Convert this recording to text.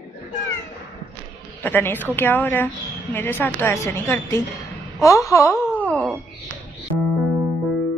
पता नहीं इसको क्या हो रहा है, मेरे साथ तो ऐसे नहीं करती। ओहो।